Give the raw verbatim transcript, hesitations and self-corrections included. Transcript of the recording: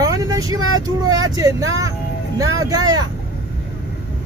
Wani nan shi ma ya turo ya ce na na gaya.